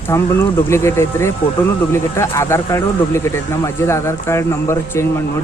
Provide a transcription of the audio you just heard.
ಥಂಬ್ನು duplicate ಐತ್ರಿ, ಫೋಟೋನು duplicate, Aadhaar card duplicate ಐತಿ. ನಮ್ಮ ಅಜ್ಜಿದ ಆಧಾರ್ card number change ಮಾಡಿ ನೋಡಿ.